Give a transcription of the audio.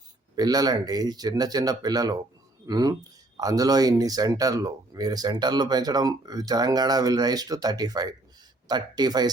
పిల్లలండి, చిన్న చిన్న పిల్లలు. అందులో ఇన్ని సెంటర్లు, మీరు సెంటర్లు పెంచడం, Telangana will rise to 35 35.